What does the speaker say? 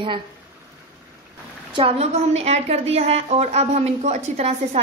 हैं। चावलों को हमने ऐड कर दिया है और अब हम इनको अच्छी तरह से।